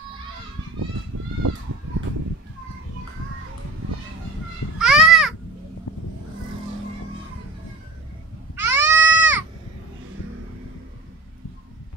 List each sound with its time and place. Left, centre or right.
4.7 s a sound: centre
8.5 s cat: centre
8.8 s goat: right